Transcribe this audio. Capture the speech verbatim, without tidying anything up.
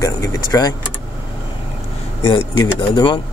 Gonna give it a try. Gonna give it the other one.